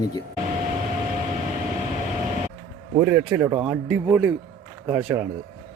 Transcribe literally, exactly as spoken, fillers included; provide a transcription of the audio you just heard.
എനിക്ക് ഒരു രക്ഷയില്ല കേട്ടോ, അടിപൊളി കാഴ്ചകളാണിത്.